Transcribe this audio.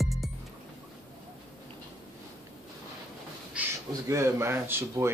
What's good, man? It's your boy